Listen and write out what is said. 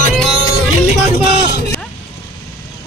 Delhi.